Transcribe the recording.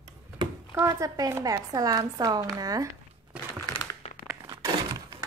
ก็จะเป็นแบบสลามซองนะ